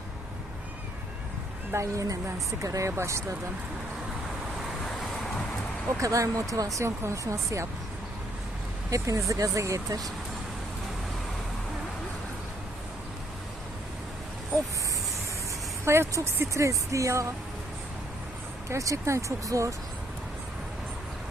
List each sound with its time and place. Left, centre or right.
1.7 s speech: right
6.0 s speech: right
8.9 s speech: right
15.8 s speech: right
18.7 s speech: right